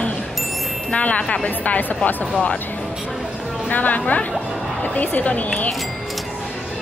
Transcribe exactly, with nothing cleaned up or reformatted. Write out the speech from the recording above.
น่ารักอะเป็นสไตล์ sport sport น่ารักนะแพตตี้ซื้อตัวนี้